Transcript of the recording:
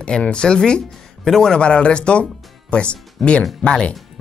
En selfie, pero bueno, para el resto, pues bien, vale.